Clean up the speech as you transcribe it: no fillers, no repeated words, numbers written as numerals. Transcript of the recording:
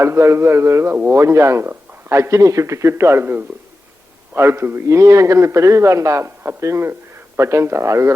அழுது அழுது அழுது அழுது ஓஞ்சாங்க. அக்கினி சுட்டு சுட்டு அழுதது அழுத்தது. இனி எனக்கு இந்த பிறவி வேண்டாம் அப்படின்னு பட்டினத்தார் அழுகிற.